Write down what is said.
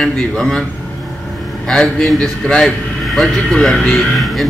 And the woman has been described particularly in.